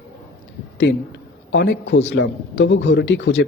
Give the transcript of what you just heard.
3. অনেক খুঁজলাম, তবু ঘড়িটি খুঁজে।